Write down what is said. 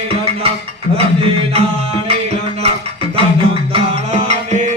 நன்னா தன்னே நானே நன்னா தன்னம் தானே.